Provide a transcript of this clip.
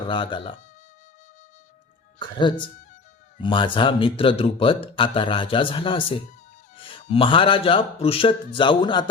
राग आला. खरंच माझा मित्र द्रुपद आता राजा झाला असेल. महाराजा पृषत जाऊन आता.